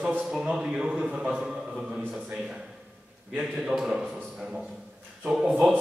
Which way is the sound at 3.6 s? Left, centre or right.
Centre.